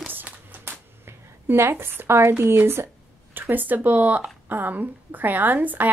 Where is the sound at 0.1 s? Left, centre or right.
Right.